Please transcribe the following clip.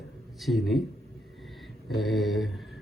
சீனி.